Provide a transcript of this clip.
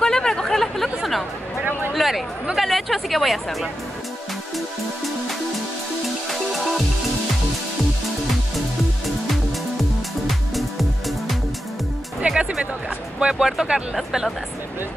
Cola para coger las pelotas o no? Lo haré. Nunca lo he hecho, así que voy a hacerlo. Ya casi me toca. Voy a poder tocar las pelotas.